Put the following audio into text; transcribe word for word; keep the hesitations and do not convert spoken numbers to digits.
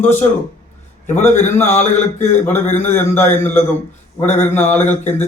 സന്തോഷമുള്ളൂ. ഇവിടെ വരുന്ന ആളുകൾക്ക് ഇവിടെ വരുന്നത് എന്താ എന്നുള്ളതും ഇവിടെ വരുന്ന ആളുകൾക്ക് എന്ത്.